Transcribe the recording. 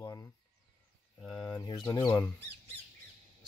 One, and here's the new one.